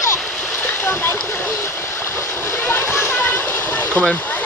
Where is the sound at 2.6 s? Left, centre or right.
Left.